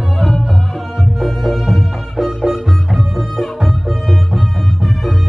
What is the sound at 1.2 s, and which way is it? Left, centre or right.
Music, centre.